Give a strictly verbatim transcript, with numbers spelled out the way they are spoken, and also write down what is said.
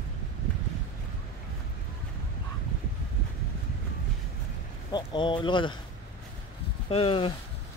어, 어, 일로 가자. 어.